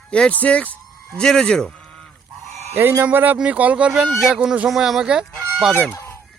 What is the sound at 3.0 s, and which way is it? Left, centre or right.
Speech, right.